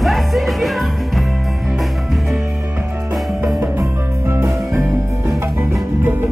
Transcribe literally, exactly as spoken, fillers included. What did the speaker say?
Vas-y, viens.